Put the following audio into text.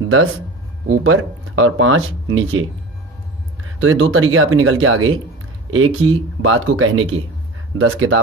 10 ऊपर और 5 नीचे। तो ये दो तरीके आपके निकल के आ गए एक ही बात को कहने के। 10 किताब।